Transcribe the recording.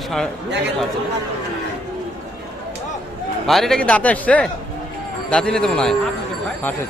বাইরেটা কি দাঁতে আসছে? দাঁতই নিতে মনে হয়। হাট।